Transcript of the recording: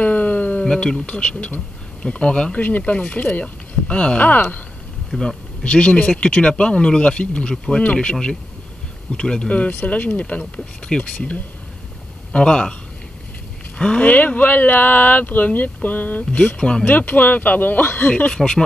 Mateloutre chez toi. Donc en rare. Que je n'ai pas non plus d'ailleurs. Ah. Eh ben, GG Messec que tu n'as pas en holographique, donc je pourrais te l'échanger. Ou te la donner. Celle-là, je ne l'ai pas non plus. Trioxyde. En rare. Et voilà, premier point. 2 points. 2 points, pardon. Et franchement,